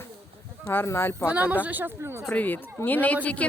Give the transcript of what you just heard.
Гарна альпака. Да? Вона може зараз плюнути. Привіт. Ні, не тільки.